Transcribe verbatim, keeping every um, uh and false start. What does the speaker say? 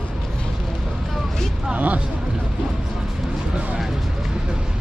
Tamam.